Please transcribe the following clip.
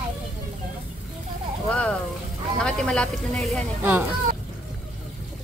Wow. Nakati malapit na nailihan eh. Oo.